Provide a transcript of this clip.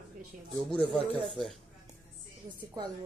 Devo pure fare il caffè. Questi qua.